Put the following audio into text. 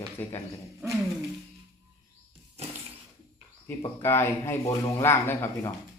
ยบใส่กันกัน อืม พี่ประกายให้บนลงล่างได้ครับพี่น้อง